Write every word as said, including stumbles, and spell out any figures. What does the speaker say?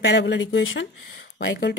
প্যারাবোলার equation y equal to.